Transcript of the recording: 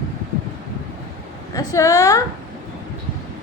আসো।